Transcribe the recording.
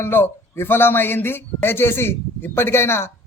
విఫలమైంది. దయచేసి ఇప్పటికైనా